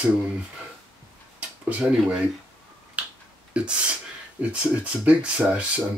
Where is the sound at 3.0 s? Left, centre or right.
Centre.